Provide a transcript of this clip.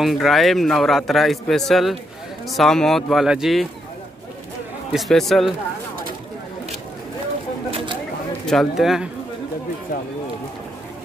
Drive Navratra special Samod Balaji special. चलते हैं।